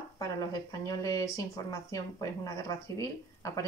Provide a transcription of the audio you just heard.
Para los españoles sin formación, pues una guerra civil.